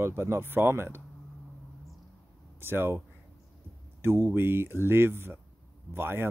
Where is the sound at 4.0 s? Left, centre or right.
Right.